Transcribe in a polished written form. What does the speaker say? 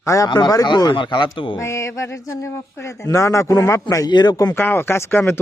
আয়, আপনার বাড়ি কই? আমার খালার তো। ভাই, এবারের জন্য মাফ করে দেন। না না, কোনো মাপ নাই, এরকম কাজ কামে।